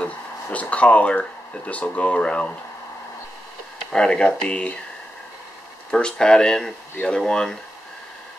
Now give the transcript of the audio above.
There's a collar that this will go around. Alright, I got the first pad in, the other one.